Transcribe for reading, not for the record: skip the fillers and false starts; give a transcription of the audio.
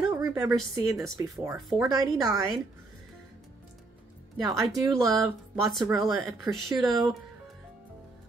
Don't remember seeing this before. $4.99. Now, I do love mozzarella and prosciutto.